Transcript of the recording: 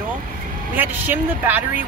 We had to shim the battery.